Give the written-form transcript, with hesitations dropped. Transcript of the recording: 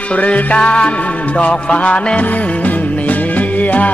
หรือการดอกฟ้าแน่นเนีย